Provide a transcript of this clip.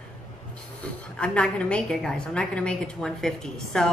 I'm not going to make it, guys. I'm not going to make it to 150. So